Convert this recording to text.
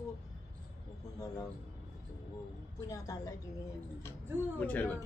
उकुन्हु ला, व पुन्याताल ला जिं मुन्स्याः।